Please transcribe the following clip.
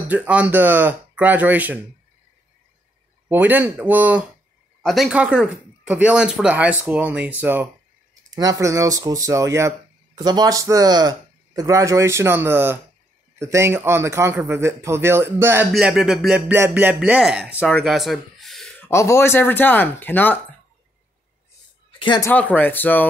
On the graduation. Well, we didn't. Well, I think Concord Pavilion's for the high school only, so not for the middle school. So yep, because I watched the graduation on the thing on the Concord Pavilion. Blah blah blah blah blah blah blah blah. Sorry guys, I all voice every time. I can't talk right. So.